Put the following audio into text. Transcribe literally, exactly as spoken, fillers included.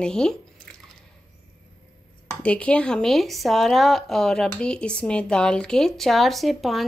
नहीं। देखिए, हमें सारा रबड़ी इसमें डाल के चार से पाँच।